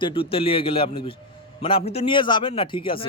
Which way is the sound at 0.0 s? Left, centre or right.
Centre.